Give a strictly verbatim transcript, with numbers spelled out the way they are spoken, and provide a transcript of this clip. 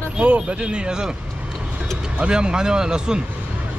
ओ बैठे नहीं ऐसा। अभी हम खाने वाले लहसुन।